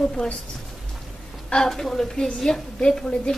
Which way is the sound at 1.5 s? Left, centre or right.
Centre.